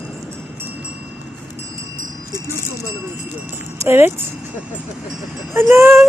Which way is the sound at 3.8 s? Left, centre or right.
Right.